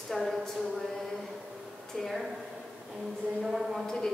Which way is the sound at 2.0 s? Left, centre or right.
Centre.